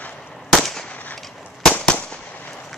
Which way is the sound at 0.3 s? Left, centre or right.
Centre.